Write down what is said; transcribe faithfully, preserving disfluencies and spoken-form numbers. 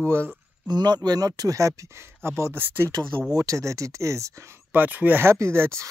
Were not, we're not too happy about the state of the water that it is, but we are happy that.